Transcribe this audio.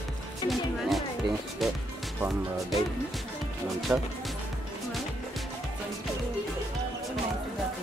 यहाँ प्रिन्सले फर्म भर्दै हुनुहुन्छ।